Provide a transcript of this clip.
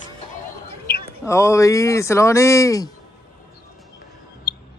ओ भाई सलोनी।